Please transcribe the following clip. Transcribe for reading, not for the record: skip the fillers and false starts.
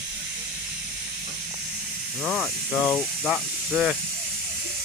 Right, so that's